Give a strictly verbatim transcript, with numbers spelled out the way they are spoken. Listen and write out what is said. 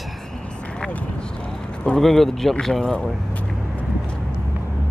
But we're gonna go to the jump zone, aren't we?